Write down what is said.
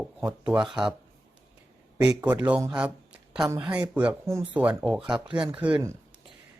หดตัวครับ ปีกกดลงครับทำให้เปลือกหุ้มส่วนอกครับเคลื่อนขึ้น